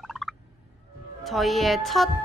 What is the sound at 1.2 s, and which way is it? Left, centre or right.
Speech, centre.